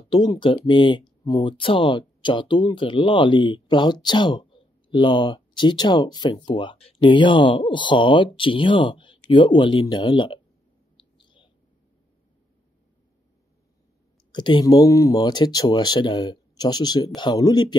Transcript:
Tub nkawm me mus txog cov tub nkawm loj li 40 los 50%. Nws yog qhov tsim nyog yuav ua li ntawd lawm. Kwv tij Hmoob mov thiab tshua sawv daws, tsov xwm hauv lub lim.